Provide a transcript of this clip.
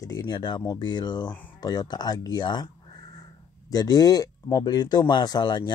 Jadi ini ada mobil Toyota Agya. Jadi mobil itu masalahnya.